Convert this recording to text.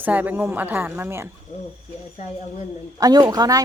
ใส่ไปงมเอาถ่านมาเมียน เออสิอาศัยเอาเงินนั้น อายุเขานาย